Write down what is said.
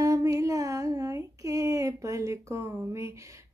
मिलाई के पलकों में।